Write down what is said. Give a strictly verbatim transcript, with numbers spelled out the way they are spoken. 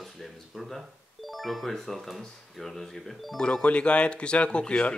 Fasulyemiz burada. Brokoli salatamız gördüğünüz gibi. Brokoli gayet güzel kokuyor.